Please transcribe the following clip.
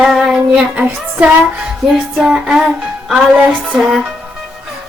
Nie chcę, nie chcę, ale chcę.